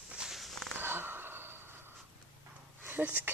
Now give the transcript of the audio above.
Let's